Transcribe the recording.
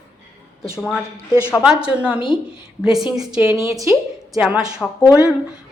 তো তোমাদের সবার জন্য আমি ব্লেসিংস চেয়ে নিয়েছি যে আমার সকল।